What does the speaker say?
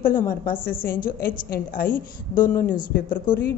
हमारे पास ऐसे हैं जो H and I दोनों न्यूज़पेपर को रीड।